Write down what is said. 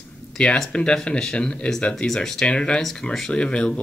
The ASPEN definition is that these are standardized, commercially available